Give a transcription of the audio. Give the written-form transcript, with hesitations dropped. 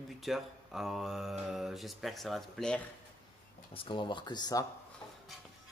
Buteur. Alors, j'espère que ça va te plaire parce qu'on va voir que ça.